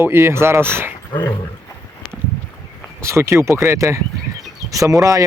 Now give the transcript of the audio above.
І зараз схотів покрити самураєм.